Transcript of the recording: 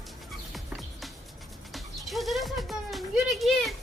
Çadıra saklanalım. Yürü gir.